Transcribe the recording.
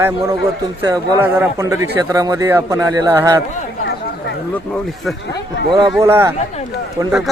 काय मनोगत तुमचं बोला जरा. पंढरी क्षेत्रामध्ये आपण आलेला आहात. बोला बोला. पंढरपूर.